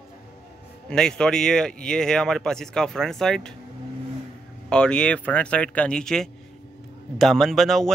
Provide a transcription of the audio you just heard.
नहीं सॉरी, ये है हमारे पास इसका फ्रंट साइड, और ये फ्रंट साइड का नीचे दामन बना हुआ।